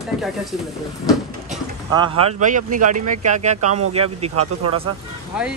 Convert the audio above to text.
क्या क्या चीज़ लग गई। हाँ हर्ष भाई, अपनी गाड़ी में क्या क्या काम हो गया अभी दिखा तो थोड़ा सा। भाई।